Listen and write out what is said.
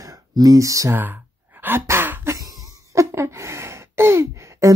Misha. Hapa. Hey.